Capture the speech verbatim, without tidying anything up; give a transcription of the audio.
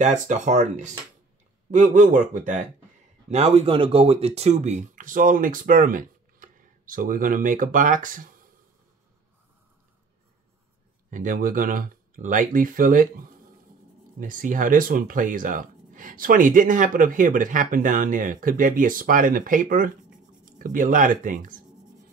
That's the hardness. We'll, we'll work with that. Now we're gonna go with the two B. It's all an experiment. So we're gonna make a box. And then we're gonna lightly fill it. Let's see how this one plays out. It's funny, it didn't happen up here, but it happened down there. Could there be a spot in the paper? Could be a lot of things.